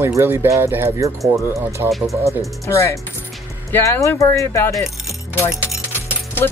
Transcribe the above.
Really bad to have your quarter on top of others. Right. Yeah, I only worry about it like